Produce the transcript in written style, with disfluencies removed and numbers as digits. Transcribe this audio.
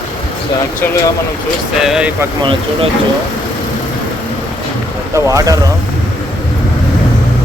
So యాక్చువల్గా మనం చూస్తే ఈ పక్క మనం చూడవచ్చు ఎంత వాటరు.